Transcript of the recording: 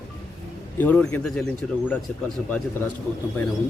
ఎవరెవరికి ఎంత చెల్లించారో కూడా చెప్పాల్సిన బాధ్యత రాష్ట్ర ప్రభుత్వం పైన ఉంది.